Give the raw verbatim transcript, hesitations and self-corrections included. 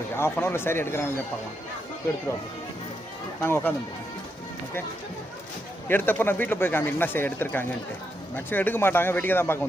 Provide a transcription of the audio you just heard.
Of an ஹவரில் sorry எடுக்கிறாங்க பார்க்கலாம். போய் எடுத்துருவாங்க. நாங்கள் உட்காந்துருக்கோம். ஓகே, எடுத்தப்போ நான் வீட்டில் போய் காமிக்கிறேன் என்ன சாரி எடுத்திருக்காங்கன்ட்டு. மேக்ஸிமம் எடுக்க மாட்டாங்க, வேடிக்கை தான் பார்க்க.